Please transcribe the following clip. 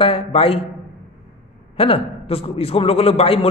है, बाई, है ना, तो इसको हम लोग बाई।